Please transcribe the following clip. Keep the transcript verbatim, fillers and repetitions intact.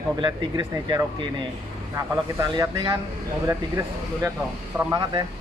Mobilnya Tigris nih, Cherokee nih. Nah, kalau kita lihat nih kan mobilnya Tigris, lu lihat dong, serem banget ya.